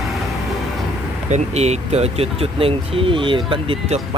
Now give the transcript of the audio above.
เป็นอีกเกิดจุดหนึ่งที่บัณฑิตจบ